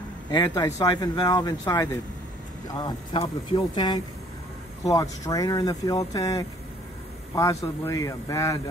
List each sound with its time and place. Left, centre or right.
0.3 s speech: centre